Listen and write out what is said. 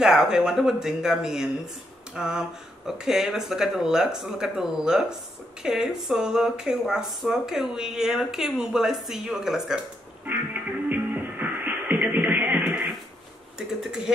Okay, I wonder what Dinga means. Okay, let's look at the looks. Look at the looks. Okay, Solo, okay, Hwasa, okay, Wheein, okay, Moonbyul, I see you. Okay, let's go. Ticka.